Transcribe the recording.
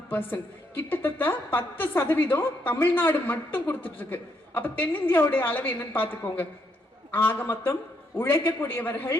கிட்டத்தட்ட 10% தமிழ்நாடு மட்டும் கொடுத்துட்டு இருக்கு. அப்ப தென்னிந்தியாவுடைய அளவு என்னன்னு பாத்துக்கோங்க. ஆக மொத்தம் உழைக்கக்கூடியவர்கள்.